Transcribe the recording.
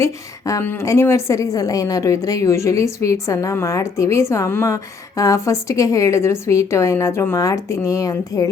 ಆ್ಯನಿವರ್ಸರೀಸ್ ಎಲ್ಲ ಏನಾದ್ರು ಇದ್ದರೆ ಯೂಶ್ವಲಿ ಸ್ವೀಟ್ಸನ್ನು ಮಾಡ್ತೀವಿ. ಸೊ ಅಮ್ಮ ಫಸ್ಟಿಗೆ ಹೇಳಿದ್ರು ಸ್ವೀಟ್ ಏನಾದರೂ ಮಾಡ್ತೀನಿ ಅಂತ ಹೇಳಿ.